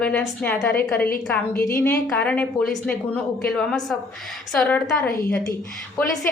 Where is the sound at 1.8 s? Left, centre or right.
Centre.